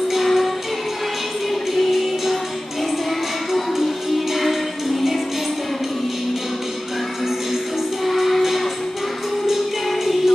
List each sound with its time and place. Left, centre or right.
0.1 s music: centre
1.5 s music: centre
3.7 s music: centre
8.0 s music: centre